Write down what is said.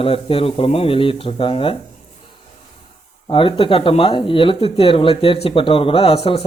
தேர்வு குழுமம் வெளியிட்டிருக்காங்க. அடுத்த கட்டமாக எழுத்து தேர்வில் தேர்ச்சி பெற்றவர்களோட அசல்.